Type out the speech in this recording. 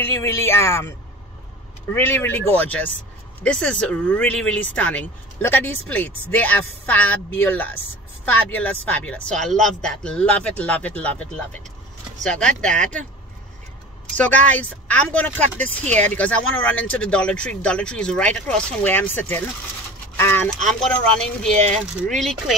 Really, really, really, really gorgeous. This is really, really stunning. Look at these plates. They are fabulous. Fabulous, fabulous. So I love that. Love it, love it, love it, love it. So I got that. So guys, I'm going to cut this here because I want to run into the Dollar Tree. Dollar Tree is right across from where I'm sitting. And I'm going to run in there really quick.